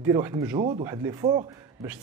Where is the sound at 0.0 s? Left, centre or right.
Centre.